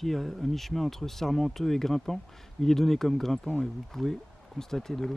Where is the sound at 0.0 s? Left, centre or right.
Centre.